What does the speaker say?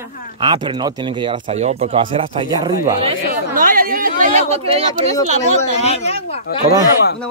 Ah, pero no, tienen que llegar hasta allá, porque va a ser hasta allá arriba. No, yo digo el trayecto que venga a ponerse la bota. ¿Cómo?